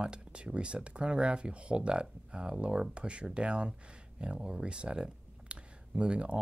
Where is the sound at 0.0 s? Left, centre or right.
Right.